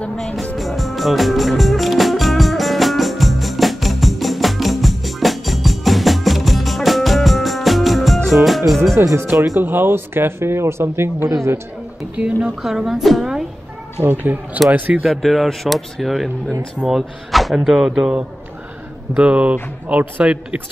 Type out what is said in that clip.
The main square. Okay. So is this a historical house, cafe or something? What is it? Do you know Caravanserai? Okay. So I see that there are shops here in small, and the outside.